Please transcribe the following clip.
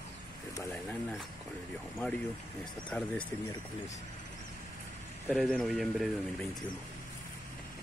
El Bala Enana con el viejo Mario en esta tarde, este miércoles 3 de noviembre de 2021.